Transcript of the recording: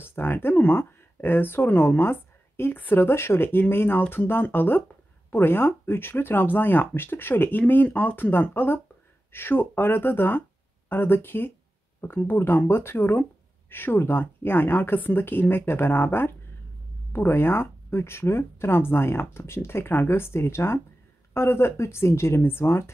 Gösterdim ama sorun olmaz. İlk sırada şöyle ilmeğin altından alıp buraya üçlü trabzan yapmıştık. Şöyle ilmeğin altından alıp şu arada da aradaki bakın buradan batıyorum. Şuradan yani arkasındaki ilmekle beraber buraya üçlü trabzan yaptım. Şimdi tekrar göstereceğim. Arada 3 zincirimiz var.